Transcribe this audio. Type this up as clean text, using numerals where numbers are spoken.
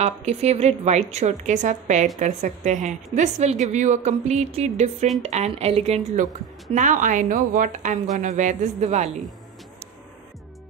आपके favourite white shirt के साथ pair कर सकते हैं। This will give you a completely different and elegant look. Now I know what I am gonna wear this Diwali.